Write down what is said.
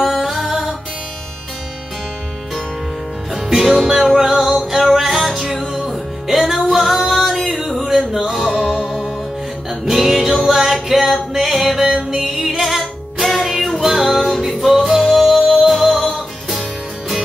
I build my world around you, and I want you to know I need you like I've never needed anyone before.